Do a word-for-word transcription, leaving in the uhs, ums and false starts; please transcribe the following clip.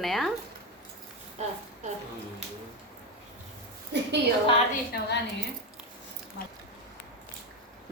ఉన్నాయా? ఒకసారి తీసినావు కానీ.